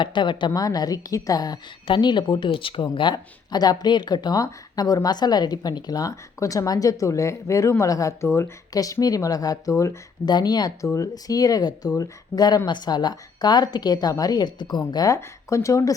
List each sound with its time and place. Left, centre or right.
0.0 s speech: left
0.6 s speech: left
1.9 s speech: left
8.7 s speech: left
10.2 s speech: left
10.8 s speech: left
15.0 s speech: left